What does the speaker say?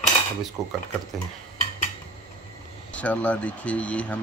अब इसको कट करते हैं। इंशाअल्लाह देखिए ये हम।